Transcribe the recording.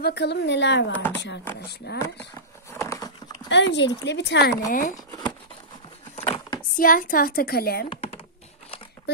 Bakalım neler varmış arkadaşlar. Öncelikle bir tane siyah tahta kalem.